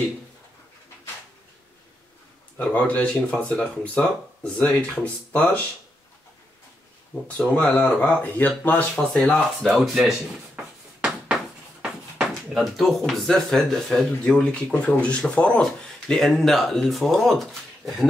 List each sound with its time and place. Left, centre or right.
2.5 s speech: centre
7.2 s speech: centre
10.5 s a sound: centre
11.3 s speech: centre